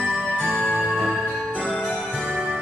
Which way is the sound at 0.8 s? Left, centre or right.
Centre.